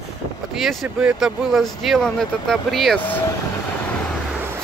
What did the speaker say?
Вот если бы это было сделан, этот обрез.